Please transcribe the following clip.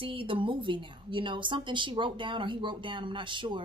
See the movie now, you know, something she wrote down or he wrote down, I'm not sure.